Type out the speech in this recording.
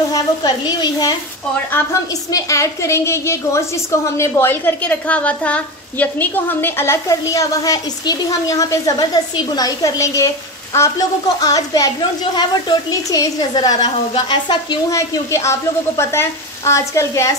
है वो कर ली हुई है। और अब हम इसमें ऐड करेंगे ये गोश्त जिसको हमने बॉईल करके रखा हुआ था। यखनी को हमने अलग कर लिया हुआ है, इसकी भी हम यहाँ पे ज़बरदस्ती बुनाई कर लेंगे। आप लोगों को आज बैकग्राउंड जो है वो टोटली चेंज नज़र आ रहा होगा। ऐसा क्यों है? क्योंकि आप लोगों को पता है आजकल गैस।